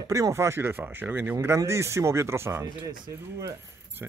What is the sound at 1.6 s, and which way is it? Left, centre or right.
Speech, right.